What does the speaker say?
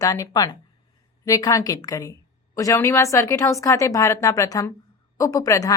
પણ રેખાંકિત કરી. ઉજવણીમાં સર્કિટ હાઉસ ખાતે ભારતના પ્રથમ ઉપપ્રધાન.